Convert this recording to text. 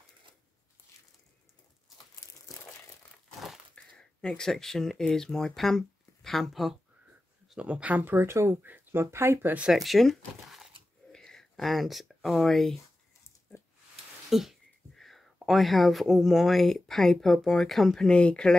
Next section is my pamper. It's not my pamper at all. It's my paper section. And I have all my paper by company,